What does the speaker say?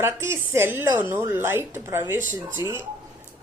ప్రతి సెల్లోనూ లైట్ ప్రవేశించి.